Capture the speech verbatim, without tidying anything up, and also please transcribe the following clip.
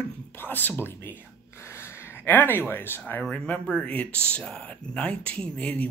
Couldn't possibly be. Anyways, I remember it's uh, nineteen eighty-one.